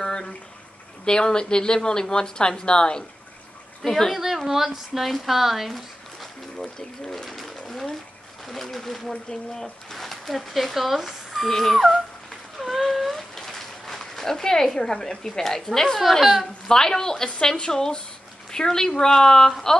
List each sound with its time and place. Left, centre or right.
0.0 s a sound: centre
1.0 s a woman's voice: centre
3.9 s speech: centre
4.2 s speech: centre
6.8 s a woman's voice: centre
11.7 s speech: centre
12.5 s a sound: centre
16.0 s speech: centre
16.6 s a woman's voice: centre